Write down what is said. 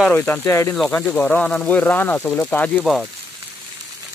वयता आनी त्या सायडीन लोकांची घरां आनी वयर रान आहा सगल्यो काजी भात.